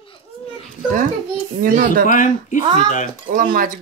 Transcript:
Да? Не надо и съедаем. Ломать.